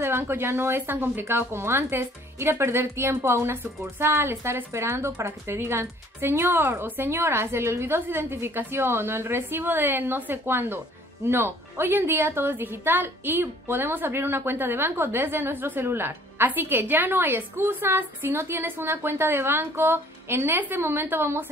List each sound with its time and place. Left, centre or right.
0.0 s speech: right